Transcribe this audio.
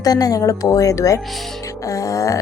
തന്നെ ഞങ്ങൾ പോയതുവേ.